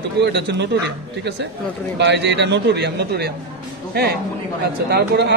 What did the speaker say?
এটা হচ্ছে নোটোরিয়াম, ঠিক আছে? বা এই যে এটা নোটোরিয়াম, নোটোরিয়াম, হ্যাঁ। আচ্ছা, তারপরে।